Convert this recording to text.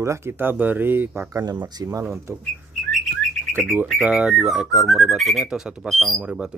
Barulah kita beri pakan yang maksimal untuk kedua ekor murai batu ini atau satu pasang murai batu.